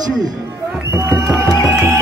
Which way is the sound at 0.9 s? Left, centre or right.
Right.